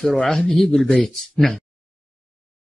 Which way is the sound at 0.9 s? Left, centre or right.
Centre.